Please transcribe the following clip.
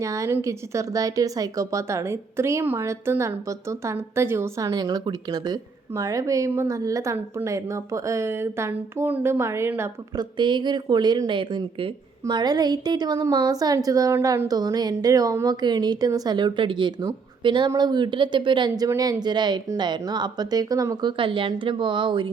ഞാനും കിച്ചു ചെറുതായിട്ടൊരു സൈക്കോപാത്താണ്. ഇത്രയും മഴത്തും തണുപ്പത്തും തണുത്ത ജ്യൂസാണ് ഞങ്ങൾ കുടിക്കണത്. മഴ പെയ്യുമ്പോൾ നല്ല തണുപ്പുണ്ടായിരുന്നു. അപ്പോൾ തണുപ്പുണ്ട് മഴയുണ്ട്. അപ്പോൾ പ്രത്യേക ഒരു കുളിരുണ്ടായിരുന്നു എനിക്ക്. മഴ ലൈറ്റായിട്ട് വന്ന് മാസം കാണിച്ചത് കൊണ്ടാണെന്ന് തോന്നുന്നു എന്റെ രോമമൊക്കെ എണീറ്റൊന്ന് സല്യൂട്ട് അടിക്കായിരുന്നു. പിന്നെ നമ്മൾ വീട്ടിലെത്തിയപ്പോൾ ഒരു 5 മണി 5:30 ആയിട്ടുണ്ടായിരുന്നു. അപ്പോഴത്തേക്കും നമുക്ക് കല്യാണത്തിന് പോകാൻ.